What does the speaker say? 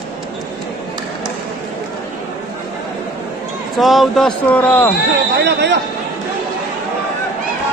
14-16।